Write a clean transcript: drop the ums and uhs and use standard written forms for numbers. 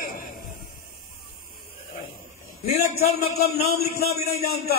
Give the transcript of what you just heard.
निरक्षर मतलब नाम लिखना भी नहीं जानता।